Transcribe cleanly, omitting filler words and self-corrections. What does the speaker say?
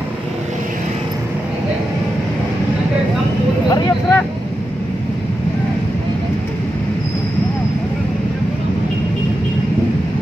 Bariyok ra.